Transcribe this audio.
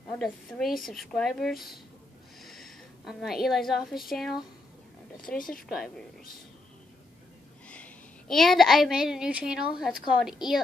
On to 3 subscribers on my Eli's Office channel. On to 3 subscribers. And I made a new channel that's called